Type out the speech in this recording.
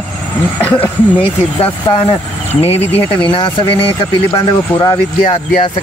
මේ සිද්ධස්ථාන මේ විදිහට විනාශ වෙන එක පිළිබඳව පුරාවිද්‍යා අධ්‍යාස.